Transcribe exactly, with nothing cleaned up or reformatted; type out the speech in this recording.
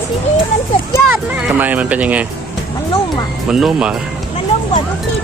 ที่นี่มันสุดยอดมาก ทำไมมันเป็นยังไง มันนุ่มอ่ะ มันนุ่มเหรอ มันนุ่มกว่าทุกที่